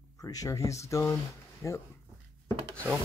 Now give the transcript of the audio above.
Pretty sure he's done. Yep. So.